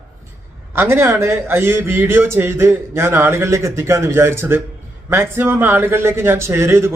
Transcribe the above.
അങ്ങനെയാണ് ഈ വീഡിയോ ചെയ്ത് ഞാൻ ആളുകളിലേക്ക് എത്തിക്കാന്ന് വിചാരിച്ചത്. മാക്സിമം ആളുകളിലേക്ക് ഞാൻ ഷെയർ ചെയ്ത്.